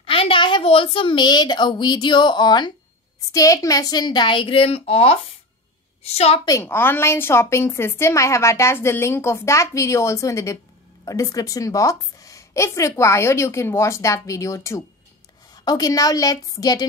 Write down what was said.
And I have also made a video on state machine diagram of shopping, online shopping system. I have attached the link of that video also in the description box. If required, you can watch that video too. Okay, now let's get